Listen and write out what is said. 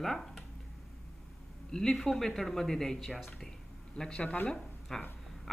LIFO मेथडमध्ये द्यायची असते. लक्षात आलं? हां.